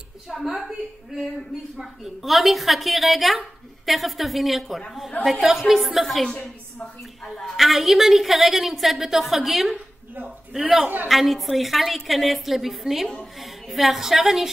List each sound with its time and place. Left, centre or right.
0.4 s a woman's voice: centre
1.8 s a woman's voice: centre
6.2 s a woman's voice: centre
7.3 s a woman's voice: centre
11.1 s a woman's voice: centre